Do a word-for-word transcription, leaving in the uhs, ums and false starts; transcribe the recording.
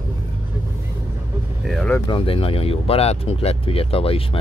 A Löbrond egy nagyon jó barátunk lett, ugye tavaly ismer.